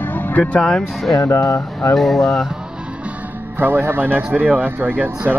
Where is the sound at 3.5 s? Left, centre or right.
Right.